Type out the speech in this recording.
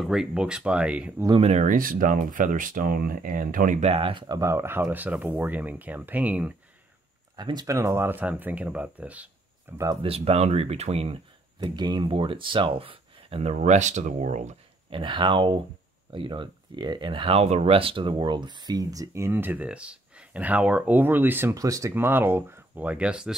Great books by luminaries, Donald Featherstone and Tony Bath, about how to set up a wargaming campaign. I've been spending a lot of time thinking about this boundary between the game board itself and the rest of the world, and how, you know, and how the rest of the world feeds into this, and how our overly simplistic model, well, I guess this